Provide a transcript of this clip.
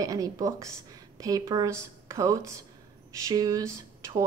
Any books, papers, coats, shoes, toys.